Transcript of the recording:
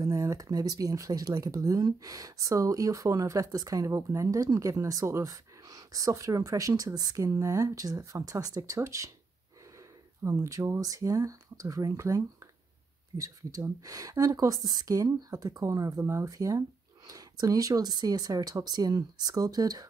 In there that could maybe be inflated like a balloon. So Eofauna have left this kind of open-ended and given a sort of softer impression to the skin there, which is a fantastic touch. Along the jaws here, lots of wrinkling, beautifully done. And then of course the skin at the corner of the mouth here. It's unusual to see a ceratopsian sculpted.